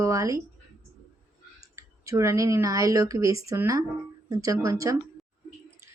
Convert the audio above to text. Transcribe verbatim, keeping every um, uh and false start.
చూడండి, నేను ఆయిల్లోకి వేస్తున్నా కొంచెం కొంచెం.